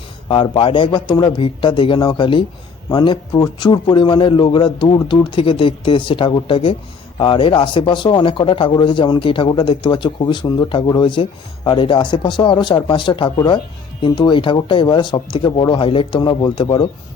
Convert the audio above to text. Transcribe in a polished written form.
আর বাইরে একবার তোমরা ভিড়টা দেখে নাও খালি, মানে প্রচুর পরিমাণে লোকরা দূর দূর থেকে দেখতে এসছে ঠাকুরটাকে। আর এর আশেপাশেও অনেক কটা ঠাকুর হয়েছে, যেমন কি এই ঠাকুরটা দেখতে পাচ্ছ, খুবই সুন্দর ঠাকুর হয়েছে। আর এর আশেপাশেও আরও 4-5টা ঠাকুর হয়, কিন্তু এই ঠাকুরটা এবারে সব থেকে বড় হাইলাইট তোমরা বলতে পারো।